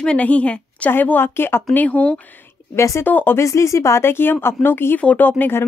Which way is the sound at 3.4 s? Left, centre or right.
Left.